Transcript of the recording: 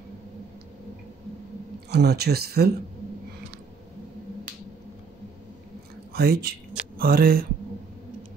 În acest fel. Aici are